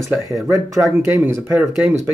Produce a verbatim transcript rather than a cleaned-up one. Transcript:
Let here. Red Dragon Gaming is a pair of gamers based